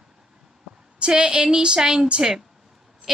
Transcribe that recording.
છે એની સાઇન છે.